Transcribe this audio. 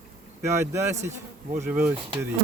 5-10, може вилетіти рій.